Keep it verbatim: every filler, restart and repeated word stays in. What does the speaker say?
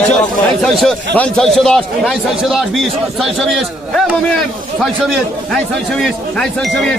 নাই ছয়শো, ছয়শো দশ, নাই ছয়শো দশ, বিশ, ছয়শো বিশ, এ মোমেন ছয়শো বিশ, নাই ছয়শো বিশ, নাই ছয়শো বিশ।